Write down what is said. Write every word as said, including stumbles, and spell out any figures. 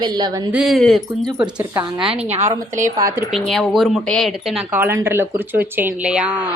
வெளில வந்து குஞ்சு பொரிச்சிருக்காங்க. நீங்கள் ஆரம்பத்திலேயே பார்த்துருப்பீங்க, ஒவ்வொரு முட்டையாக எடுத்து நான் காலண்டரில் குறித்து வச்சேன் இல்லையா?